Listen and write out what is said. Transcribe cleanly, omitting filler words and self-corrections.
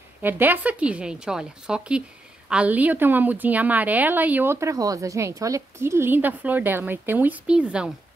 É dessa aqui, gente, olha. Só que ali eu tenho uma mudinha amarela e outra rosa, gente. Olha que linda a flor dela, mas tem um espinzão.